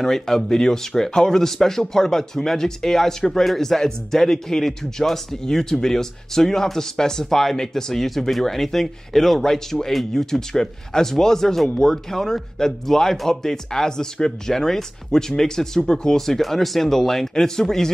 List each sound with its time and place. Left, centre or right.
0.0 s speech: centre
11.7 s speech: centre
16.2 s speech: centre